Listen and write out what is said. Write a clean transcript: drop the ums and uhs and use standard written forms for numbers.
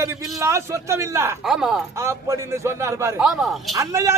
Villa சொத்தவில்லா. ஆமா அப்படின்னு சொன்னார் பாரு. ஆமா. அன்னையா.